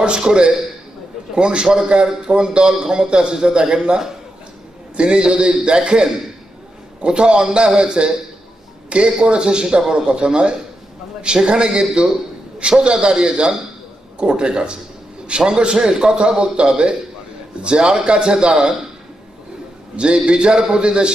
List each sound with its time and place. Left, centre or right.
0.0 s a man's voice: right
20.0 s a man's voice: right